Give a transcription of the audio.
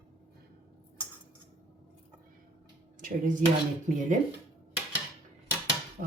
Şöyle ziyan etmeyelim.